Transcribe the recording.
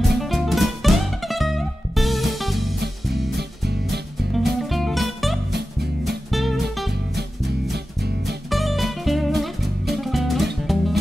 (no speech)